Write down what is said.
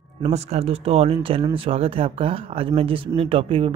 नमस्कार दोस्तों, all in channel में स्वागत है आपका। आज मैं जिस टॉपिक पे।